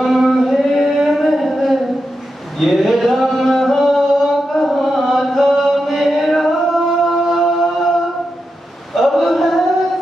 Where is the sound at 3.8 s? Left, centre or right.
Centre.